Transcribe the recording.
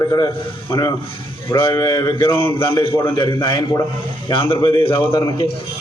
ఇక్కడ మనం విగ్రహం దండేసుకోవడం జరిగింది. ఆయన కూడా ఆంధ్రప్రదేశ్ అవతరణకి.